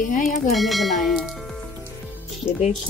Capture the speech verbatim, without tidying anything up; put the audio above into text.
हैं या घर में बनाए हैं। ये देखिए।